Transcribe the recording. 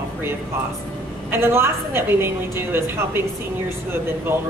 Free of cost. And then the last thing that we mainly do is helping seniors who have been vulnerable.